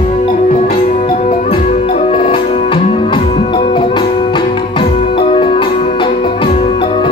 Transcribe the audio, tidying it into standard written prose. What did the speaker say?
(no speech)